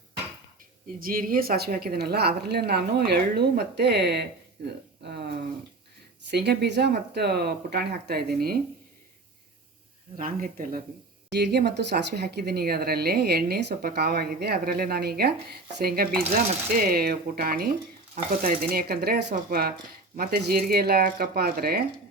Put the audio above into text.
ಈ ಜೀರಿಗೆ ಸಾಸಿವೆ ಹಾಕಿದ್ದೀನಲ್ಲ, ಅದರಲ್ಲೇ ನಾನು ಎಳ್ಳು ಮತ್ತು ಶೇಂಗಾ ಬೀಜ ಮತ್ತು ಪುಟಾಣಿ ಹಾಕ್ತಾಯಿದ್ದೀನಿ. ರಾಂಗ್ ಐತೆಲ್ಲ ಅದು. ಜೀರಿಗೆ ಮತ್ತು ಸಾಸಿವೆ ಹಾಕಿದ್ದೀನಿ. ಈಗ ಅದರಲ್ಲಿ ಎಣ್ಣೆ ಸ್ವಲ್ಪ ಕಾವಾಗಿದೆ. ಅದರಲ್ಲೇ ನಾನೀಗ ಶೇಂಗಾ ಬೀಜ ಮತ್ತು ಪುಟಾಣಿ ಹಾಕೋತಾ ಇದ್ದೀನಿ. ಯಾಕಂದರೆ ಸ್ವಲ್ಪ ಮತ್ತು ಜೀರಿಗೆ ಎಲ್ಲ ಕಪ್ಪಾದರೆ.